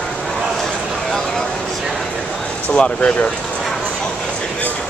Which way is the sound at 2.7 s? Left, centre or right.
Left.